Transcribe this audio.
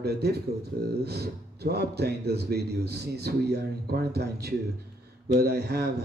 The difficulties to obtain this video since we are in quarantine too, but I have